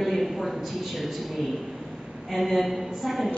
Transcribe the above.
Really important teacher to me. And then secondly,